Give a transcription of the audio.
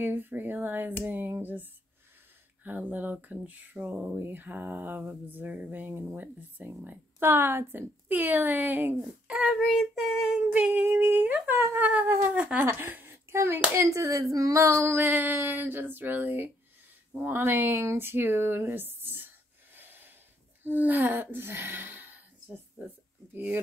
Realizing just how little control we have, observing and witnessing my thoughts and feelings and everything, baby. Coming into this moment, just really wanting to just let just this beautiful